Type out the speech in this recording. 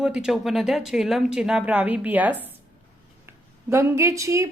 व तिच्या उपनद्या झेलम, चिनाब, रावी, बियास. गंगेची.